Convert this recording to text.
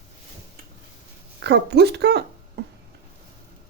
Капустка.